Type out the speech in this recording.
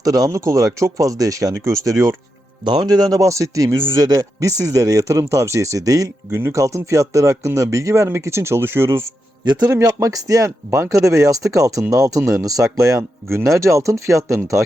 Anlık olarak çok fazla değişkenlik gösteriyor. Daha önceden de bahsettiğimiz üzere biz sizlere yatırım tavsiyesi değil, günlük altın fiyatları hakkında bilgi vermek için çalışıyoruz. Yatırım yapmak isteyen, bankada ve yastık altında altınlarını saklayan, günlerce altın fiyatlarını takip